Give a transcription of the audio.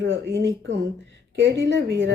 இனிக்கும் கெடில.